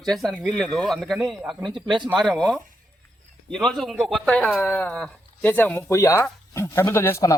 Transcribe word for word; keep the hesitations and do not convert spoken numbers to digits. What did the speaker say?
చేసేదానికి వీల్లేదు. అందుకని అక్కడి నుంచి ప్లేస్ మారాము. ఈరోజు ఇంకో కొత్త ఆ, చేసాము పొయ్య కబిల్తో చేసుకున్నాము.